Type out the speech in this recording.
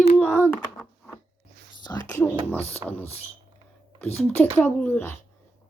Lan. Sakin olmazsanız bizim tekrar bulurlar.